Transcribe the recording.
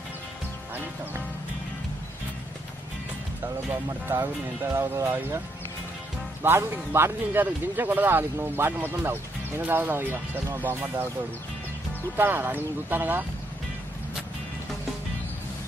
అని. చాలా బామ్మడి తాగు, నేను ఎంత తాగుతావు తాగు. బాటిల్ దించకూడదు తాగాలి. నువ్వు బాటిల్ మొత్తం తాగు, ఎంత తాగుతావు ఇక. సరే మా బామ్మ తాగుతాడు. చూస్తానా రా, నేను చూస్తానుగా.